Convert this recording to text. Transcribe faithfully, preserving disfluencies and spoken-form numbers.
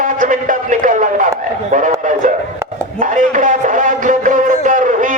पाच मिनिटात निकाल लागणार आहे. बरोबर आहे सर. आणि इकडे भरत लोकरे विरुद्ध रोहित.